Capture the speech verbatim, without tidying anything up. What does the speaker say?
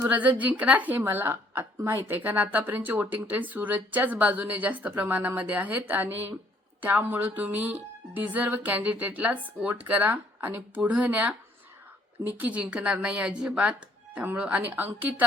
सूरजच जिंकणार हे मला आत- माहीत आहे, कारण आतापर्यंतचे वोटिंग ट्रेंड सूरजच्याच बाजूने जास्त प्रमाणामध्ये आहेत आणि त्यामुळं तुम्ही डिझर्व कॅन्डिडेटलाच वोट करा आणि पुढं न्या. निकी जिंकणार नाही अजिबात. त्यामुळं आणि अंकिता.